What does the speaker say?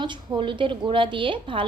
হলুদের গুঁড়া দিয়ে ভালো।